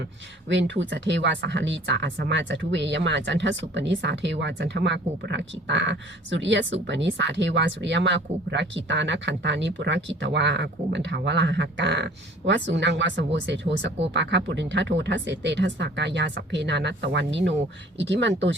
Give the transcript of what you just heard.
Veṇḍū ca devā sahalī ca asamā ca duve yamā, candassūpanisā devā candamāgū purakkhitā, suriyassūpanisā devā suriyamāgū purakkhitā, nakkhattāni purakkhitvā āgū mandavalāhakā, vasūnaṃ vāsavo seṭṭho sakkopāga purindado. Dasete dasadhā kāyā sabbe nānattavaṇṇino, iddhimanto